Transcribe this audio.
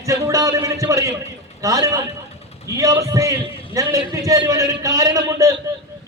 കൂടാതെ വിളിച്ചു പറയും. കാരണം ഈ അവസ്ഥയിൽ ഞങ്ങൾ എത്തിച്ചേരുവാൻ ഒരു കാരണമുണ്ട്.